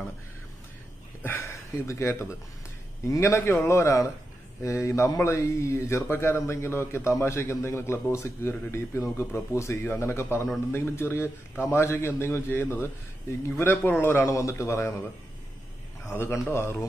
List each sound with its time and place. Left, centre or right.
1.4 s speech: left
14.2 s speech: left
16.2 s speech: left